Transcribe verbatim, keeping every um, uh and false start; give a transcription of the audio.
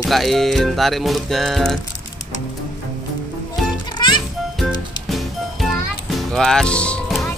Bukain, tarik mulutnya. Keras. Keras.